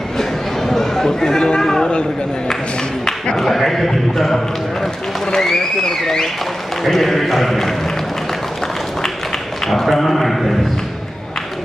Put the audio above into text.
இதில் வந்து ஓவரால் இருக்காங்க எங்கள் தம்பி. நல்லா கைத்தட்டி உற்சாகப்படுத்துங்க. சூப்பராக மேட்ச் நடத்துகிறாங்க. கையை. Abdomen and pelvis.